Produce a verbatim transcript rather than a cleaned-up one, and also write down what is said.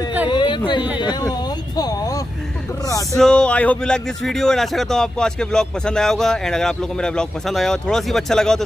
So I hope you like this video and आशा करता हूँ आपको आज के ब्लॉग पसंद आया होगा। एंड अगर आप लोगों को मेरा ब्लॉग पसंद आया हो, थोड़ा सी अच्छा लगा हो तो।